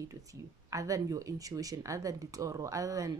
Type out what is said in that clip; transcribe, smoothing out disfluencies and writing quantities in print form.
With you, other than your intuition, other than ditoro, other than.